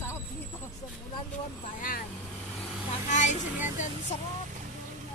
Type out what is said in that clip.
Sarap dito sa Bulaluan Bayan. Kakain siya niyan dyan. Sarap.